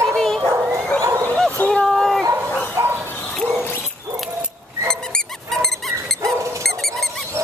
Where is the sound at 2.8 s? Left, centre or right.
Right.